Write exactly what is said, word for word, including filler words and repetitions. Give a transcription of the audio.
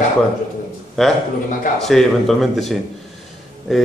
Squadra. Eh? Quello che mancava? Sì, eventualmente sì.